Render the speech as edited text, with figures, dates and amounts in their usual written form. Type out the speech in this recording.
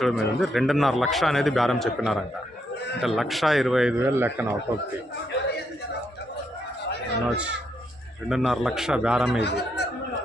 మీద ఉంది. 2.5 లక్ష అనేది బేరం చెప్పినారంట. అంటే 1,25,000 లెక్కన ఒక్కొక్కటి. మనోజ్, 2.5 లక్ష బేరం ఇది.